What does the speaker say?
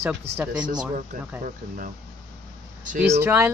Soak the stuff in more. Okay. Working now. He's trying.